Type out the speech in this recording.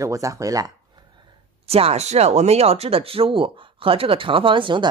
我再回来。假设我们要织的织物和这个长方形的。